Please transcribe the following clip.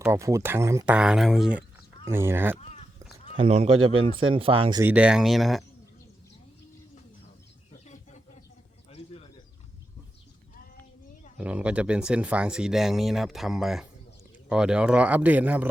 ก็พูดทั้งน้ำตานะเมื่อกี้ นี่นะฮะ ถนนก็จะเป็นเส้นฟางสีแดงนี้นะฮะ ถนนก็จะเป็นเส้นฟางสีแดงนี้นะครับทำไป ก็เดี๋ยวรออัปเดตนะครับ